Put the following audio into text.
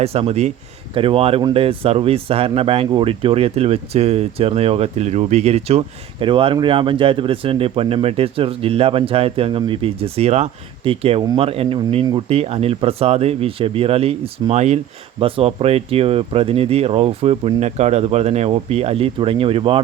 സമിതി കരുവാരകുണ്ട് സർവീസ് സഹകരണ ബാങ്ക് ഓഡിറ്റോറിയത്തിൽ വെച്ച് ചേർന്ന യോഗത്തിൽ രൂപീകരിച്ചു. കരുവാരകുണ്ട് ഗ്രാമപഞ്ചായത്ത് പ്രസിഡന്റ് പൊന്നമ്മ ടീച്ചർ, ജില്ലാ പഞ്ചായത്ത് അംഗം VP Jaseera, TK Ummer, N Unneenkutty, Anil Prasad, V Shabeer Ali, Ismail, bus operative പ്രതിനിധി റൌഫ് പുന്നക്കാട്, അതുപോലെ തന്നെ OP Ali തുടങ്ങിയ ഒരുപാട്.